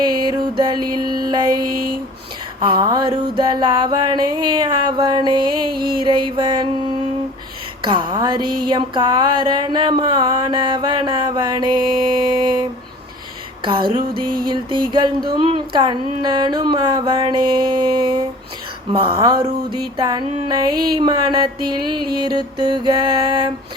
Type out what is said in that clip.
ஏறுதல் இல்லை ஆறுதல் அவனே அவனே இறைவன். காரியம் காரணமானவனவனே. கருதியில் திகழ்ந்தும் கண்ணனும் அவனே. மாருதி தன்னை மனத்தில் இருத்துக.